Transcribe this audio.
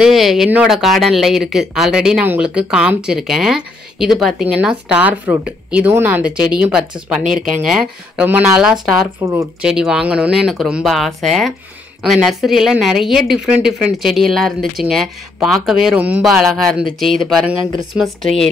என்னோட கார்டனில் இருக்குது. ஆல்ரெடி நான் உங்களுக்கு காமிச்சிருக்கேன். இது பார்த்திங்கன்னா ஸ்டார் ஃப்ரூட். இதுவும் நான் அந்த செடியும் பர்ச்சேஸ் பண்ணியிருக்கேங்க. ரொம்ப நாளாக ஸ்டார் ஃப்ரூட் செடி வாங்கணும்னு எனக்கு ரொம்ப ஆசை. அந்த நர்சரியில் நிறைய டிஃப்ரெண்ட் டிஃப்ரெண்ட் செடியெல்லாம் இருந்துச்சுங்க. பார்க்கவே ரொம்ப அழகாக இருந்துச்சு. இது பாருங்கள், கிறிஸ்மஸ் ட்ரீ.